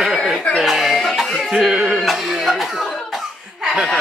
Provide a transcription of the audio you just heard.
Birthday to you.